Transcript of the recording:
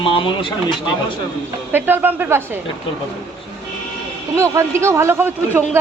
মা মনসার মিষ্টি পেট্রোল পাম্পের পাশে। পেট্রোল পাম্পের। তুমি ওখান থেকেও ভালো খাবে, তুমি চোংদা।